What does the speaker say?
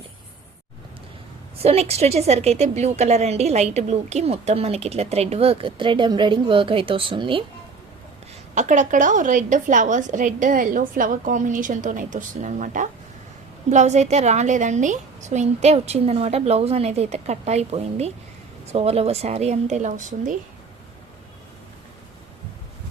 So next వచ్చేసరికి అయితే blue colour అండి. లైట్ బ్లూకి మొత్తం మనకి ఇట్లా thread work, thread embroidering work అయితే వస్తుంది. అక్కడక్కడ red flowers, red yellow flower కాంబినేషన్తో అయితే వస్తుంది అనమాట. బ్లౌజ్ అయితే రాలేదండి. సో ఇంతే వచ్చిందనమాట. బ్లౌజ్ అనేది అయితే కట్ అయిపోయింది. So all over sari అంతే ఇలా వస్తుంది.